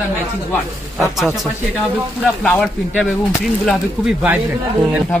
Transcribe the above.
Matching work. আচ্ছা। পাশাপাশি এটা হবে পুরো ফ্লাওয়ার প্রিন্ট এবং প্রিন্টগুলো হবে খুবই ভাইব্রেন্ট।